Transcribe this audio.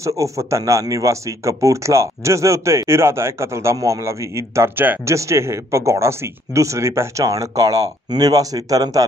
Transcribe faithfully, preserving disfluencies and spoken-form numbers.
عرف دھنا نواسی کپورتھلا، جس دے اتے ارادہ قتل دا معاملہ وی درج ہے، جس چ ایہہ بھگوڑا سی۔ دوسرے دی پہچان کالا نواسی ترن تارن۔